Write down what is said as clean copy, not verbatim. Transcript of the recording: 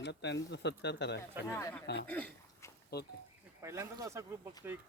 त्यांचा सत्कार करा. हां, ओके. पहिल्यांदाच असा ग्रुप बघतोय.